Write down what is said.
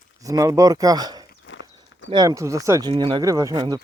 Z Malborka. Miałem tu w zasadzie nie nagrywać, miałem